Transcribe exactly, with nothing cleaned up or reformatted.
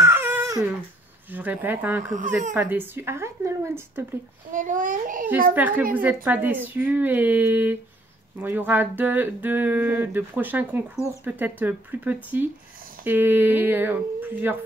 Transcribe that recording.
Que, je répète, hein, que vous n'êtes pas déçus. Arrête, Nolwenn, s'il te plaît. J'espère que vous n'êtes pas déçus et bon, il y aura deux, deux, deux prochains concours, peut-être plus petits et euh, plusieurs.